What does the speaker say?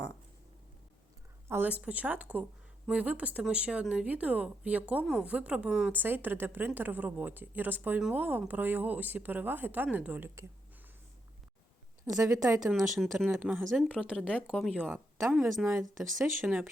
Але спочатку ми випустимо ще одне відео, в якому випробуємо цей 3D-принтер в роботі і розповімо вам про його усі переваги та недоліки. Завітайте в наш інтернет-магазин pro3d.com.ua. Там ви знайдете все, що необхідно.